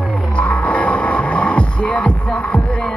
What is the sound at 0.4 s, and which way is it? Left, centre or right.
Music, left.